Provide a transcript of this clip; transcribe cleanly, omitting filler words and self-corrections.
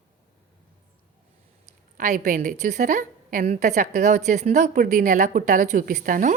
అయిపోయింది. చూసారా ఎంత చక్కగా వచ్చేసిందో. ఇప్పుడు దీన్ని ఎలా కుట్టాలో చూపిస్తాను.